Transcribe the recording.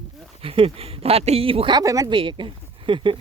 ถ้าตีผู้ขับให้มันเบรก